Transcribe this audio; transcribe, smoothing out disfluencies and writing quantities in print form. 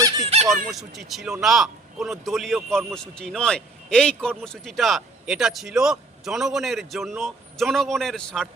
রাজনৈতিক কর্মসূচি ছিল না, কোনো দলীয় কর্মসূচি নয়। এই কর্মসূচিটা এটা ছিল জনগণের জন্য, জনগণের স্বার্থে।